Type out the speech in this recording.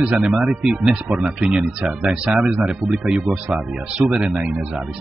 Zanemariti nesporna činjenica da je Savezna Republika Jugoslavija suverena i nezavisna.